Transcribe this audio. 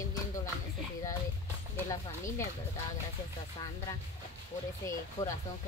Viendo la necesidad de la familia, ¿verdad? Gracias a Sandra por ese corazón que